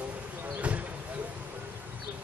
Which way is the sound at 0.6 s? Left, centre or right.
Right.